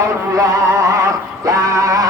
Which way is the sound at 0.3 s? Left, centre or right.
Right.